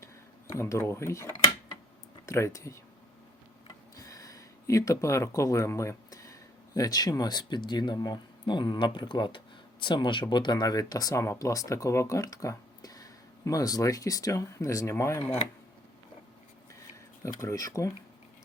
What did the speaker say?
Другий, третій. І тепер, коли ми чимось піддінемо, ну, наприклад, це може бути навіть та сама пластикова картка, ми з легкістю знімаємо кришку.